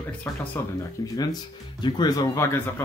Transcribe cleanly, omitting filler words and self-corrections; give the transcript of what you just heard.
Ekstraklasowym jakimś, więc dziękuję za uwagę, zapraszam.